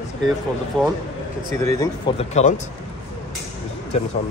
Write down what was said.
Here from the phone, you can see the reading for the current. Turn it on.